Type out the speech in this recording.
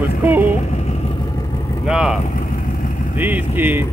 Was cool. Nah, these kids.